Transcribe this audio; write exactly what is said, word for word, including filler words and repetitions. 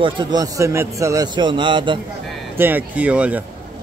Gosta de uma semente selecionada, tem aqui, olha.